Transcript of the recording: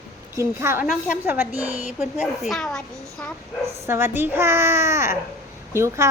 กินข้าวเอาน้องแคมป์สวัสดีเพื่อนๆสิ สวัสดีครับ สวัสดีค่ะ หิวข้าว.